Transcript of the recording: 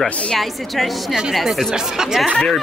Dress. Yeah, it's a traditional dress. It's very